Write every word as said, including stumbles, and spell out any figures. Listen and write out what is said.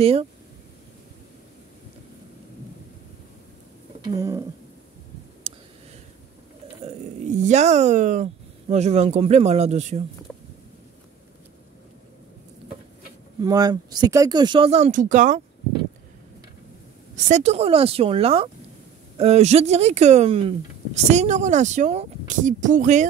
Il y a... Euh, moi, je veux un complément là-dessus. Ouais, c'est quelque chose en tout cas. Cette relation-là, euh, je dirais que c'est une relation qui pourrait